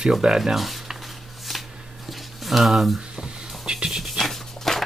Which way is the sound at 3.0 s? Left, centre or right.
Right.